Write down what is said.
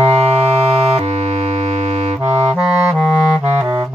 (no speech)